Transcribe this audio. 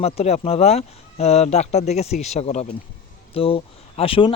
মাত্রই আপনারা ডাক্তার দেখে চিকিৎসা করাবেন। তো আসুন।